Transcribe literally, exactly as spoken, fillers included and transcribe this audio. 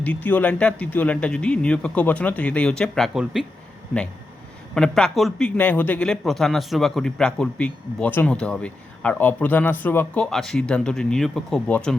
দ্বিতীয় লাইনটা, তৃতীয় লাইনটা যদি নিরপেক্ষ বচন হয়, তো সেটাই হচ্ছে প্রাকল্পিক ন্যায়। মানে প্রাকল্পিক ন্যায় হতে গেলে প্রধানাশ্রয় বাক্যটি প্রাকল্পিক বচন হতে হবে, আর অপ্রধানাশ্রয় বাক্য আর সিদ্ধান্তটি নিরপেক্ষ বচন।